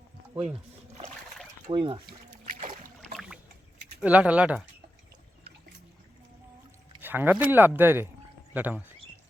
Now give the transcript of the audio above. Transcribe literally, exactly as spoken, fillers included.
কই মাছ, কই মাছ? লাটা লাটা সাংঘাতিক লাভ দেয় রে লাটা মাছ।